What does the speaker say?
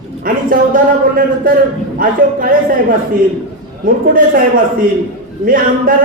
आणि 14ला बोलल्यानंतर अशोक काळे साहेब असतील, मुरकुटे साहेब असतील, मी आमदार.